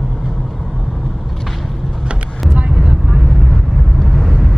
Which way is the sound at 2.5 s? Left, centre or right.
Centre.